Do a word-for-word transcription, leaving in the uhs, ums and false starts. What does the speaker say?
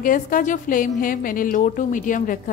Gas का जो flame है मैंने लो टू मीडियम रखा।